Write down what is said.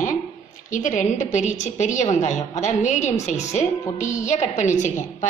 இது 2 பெரிய பெரிய வெங்காயம், அதாவது மீடியம் சைஸு, பொடியாக கட் பண்ணி வச்சுருக்கேன்.